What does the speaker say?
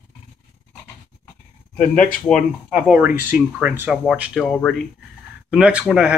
The next one, I've already seen Prince. I've watched it already. The next one I